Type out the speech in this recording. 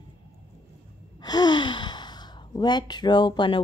Wet rope on a